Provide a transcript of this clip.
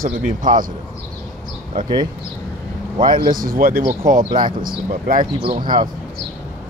Something being positive. Okay? Whitelist is what they will call blacklisted, but black people don't have.